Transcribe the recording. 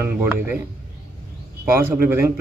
Board இது. Power supply பார்த்தீங்கன்னா.